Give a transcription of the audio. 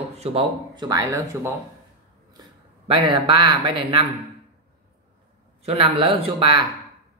Số 4, số 7 lớn số 4. Bên này là 3, bên này 5. Số 5 lớn hơn số 3.